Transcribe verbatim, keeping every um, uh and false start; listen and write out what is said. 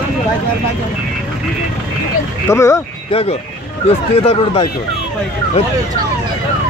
तपाईँ हो त्यहाँको? त्यस त्यतापट्टि बाइक हो।